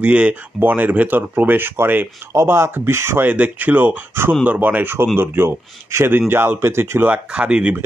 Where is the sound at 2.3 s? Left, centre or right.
Right.